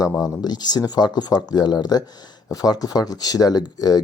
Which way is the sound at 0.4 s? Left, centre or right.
Left.